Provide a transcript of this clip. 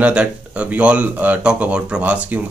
That we all talk about Prabhas की।